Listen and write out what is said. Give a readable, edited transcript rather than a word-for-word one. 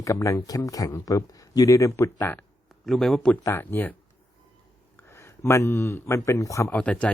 กำลังเข้มแข็งปุ๊บอยู่ในเรือนปุตตะ รู้ไหมว่าปุตตะเนี่ย มันเป็นความเอาแต่ใจ